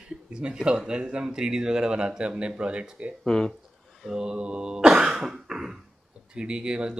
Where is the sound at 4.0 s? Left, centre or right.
Centre.